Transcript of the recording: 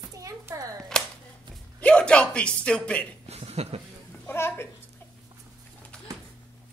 Stanford. You don't be stupid! What happened?